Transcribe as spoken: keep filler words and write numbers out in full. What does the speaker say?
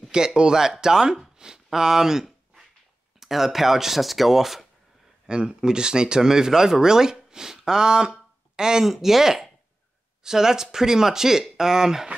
get all that done. Um, and the power just has to go off, and we just need to move it over, really. Um, and yeah, so that's pretty much it. Um,